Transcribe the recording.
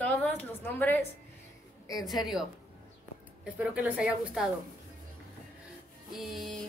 Todos los nombres, en serio. Espero que les haya gustado. Y